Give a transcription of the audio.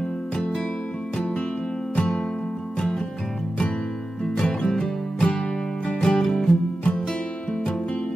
(no speech)